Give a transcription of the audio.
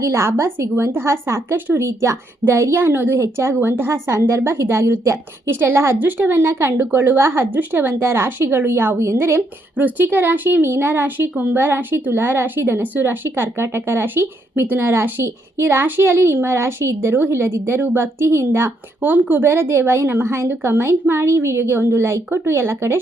ಲಾಭ ಸಿಗುವಂತಹ ಸಾಕಷ್ಟು ರೀತಿಯ ಧೈರ್ಯ ಅನ್ನೋದು ಹೆಚ್ಚಾಗುವಂತಹ ಸಂದರ್ಭ ಇದಾಗಿರುತ್ತೆ. ಇಷ್ಟೆಲ್ಲ ಅದೃಷ್ಟವನ್ನು ಕಂಡುಕೊಳ್ಳುವ ಅದೃಷ್ಟವಂತ ರಾಶಿಗಳು ಯಾವುವು ಎಂದರೆ ವೃಶ್ಚಿಕ ರಾಶಿ, ಮೀನರಾಶಿ, ಕುಂಭರಾಶಿ, ತುಲಾರಾಶಿ, ಧನಸ್ಸು ರಾಶಿ, ಕರ್ಕಾಟಕ ರಾಶಿ, ಮಿಥುನ ರಾಶಿ. ಈ ರಾಶಿಯಲ್ಲಿ ನಿಮ್ಮ ರಾಶಿ ಇದ್ದರೂ ಇಲ್ಲದಿದ್ದರೂ ಭಕ್ತಿಯಿಂದ ಓಂ ಕುಬೇರ ದೇವಾಯ ನಮಃ ಎಂದು ಕಮೆಂಟ್ ಮಾಡಿ, ವಿಡಿಯೋಗೆ ಒಂದು ಲೈಕ್ ಕೊಟ್ಟು ಎಲ್ಲ ಕಡೆ.